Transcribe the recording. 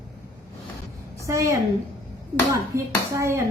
ใส่อันยอดพริกใส่อัน